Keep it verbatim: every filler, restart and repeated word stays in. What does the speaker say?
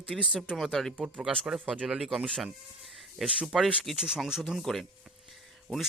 তিরিশ সেপ্টেম্বর তার রিপোর্ট প্রকাশ করে ফজল আলী কমিশন। এর সুপারিশ কিছু সংশোধন করে। উনিশশো।